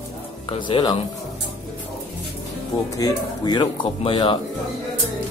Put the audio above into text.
Kal zel ang. Puk hi pui reuh khawp mai a.